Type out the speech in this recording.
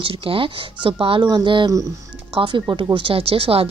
வச்சுருக்கேன். ஸோ பாலும் வந்து காஃபி போட்டு குடிச்சாச்சு. ஸோ.